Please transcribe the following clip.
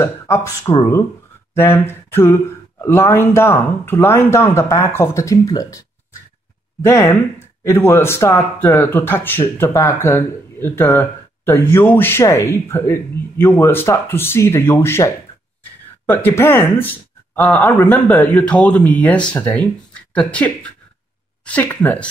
up screw, then to line down the back of the template. Then it will start to touch the back, the U shape. You will start to see the U shape. But depends. I remember you told me yesterday the tip thickness.